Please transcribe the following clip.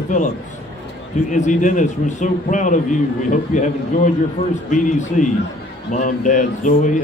Phillips. To Izzy Dennis, we're so proud of you. We hope you have enjoyed your first BDC. Mom, Dad, Zoe,